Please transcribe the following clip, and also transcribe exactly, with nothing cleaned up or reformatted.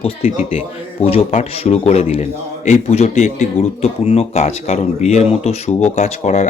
উপস্থিতিতে পুজো পাঠ শুরু করে দিলেন। এই পুজোটি একটি গুরুত্বপূর্ণ কাজ, কারণ বিয়ের মতো শুভ কাজ করার।